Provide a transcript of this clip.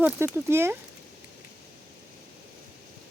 Тут є?